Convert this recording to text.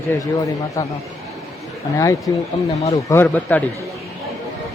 છે શિહોરી માતાનો. અને અહીંથી હું તમને મારું ઘર બતાડીશ.